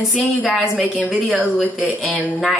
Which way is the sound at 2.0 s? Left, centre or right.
Left.